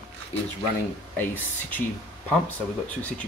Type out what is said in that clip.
Is running a Sicce pump, so we've got two Sicce